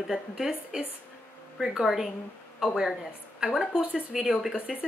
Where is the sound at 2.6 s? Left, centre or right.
Centre.